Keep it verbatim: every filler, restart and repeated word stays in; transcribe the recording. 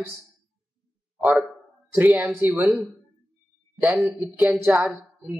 Or three amps even, then it can charge in.